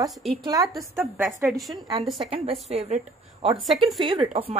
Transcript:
Eclat is the best addition and the second best favorite, or the second favorite of